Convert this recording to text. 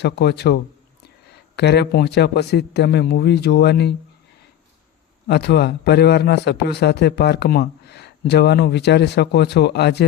શકો છો. ઘરે પહોંચ્યા પછી તમે મૂવી જોવાની અથવા પરિવારના સભ્યો સાથે પાર્કમાં જવાનું વિચારી શકો છો. આજે.